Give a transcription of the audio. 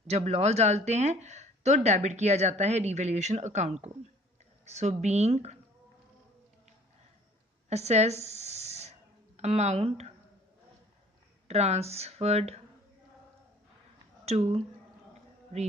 जब लॉस डालते हैं तो डेबिट किया जाता है रिवैल्यूएशन अकाउंट को। So being excess amount transferred to।